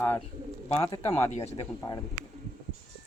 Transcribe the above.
আর বাঁ হাতেরটা মাদি আছে। দেখুন পায়রা দুটো।